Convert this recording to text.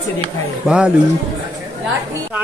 भालू।